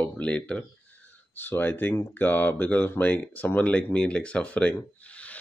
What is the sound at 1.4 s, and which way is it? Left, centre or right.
Speech, left.